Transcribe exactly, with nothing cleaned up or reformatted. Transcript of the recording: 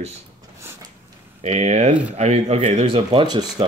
And, I mean, okay, there's a bunch of stuff.